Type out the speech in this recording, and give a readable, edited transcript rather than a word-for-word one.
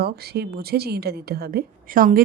টক সেই বুঝে চিনিটা দিতে হবে। সঙ্গে।